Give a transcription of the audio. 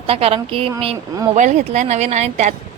आता, कारण की मी मोबाईल घेतला आहे नवीन आणि त्यात.